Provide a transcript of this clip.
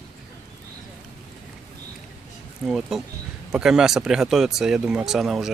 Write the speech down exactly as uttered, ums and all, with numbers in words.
Вот, ну, пока мясо приготовится, я думаю, Оксана уже.